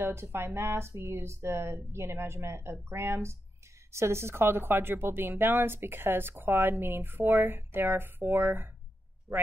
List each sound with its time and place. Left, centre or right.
0.0 s speech: right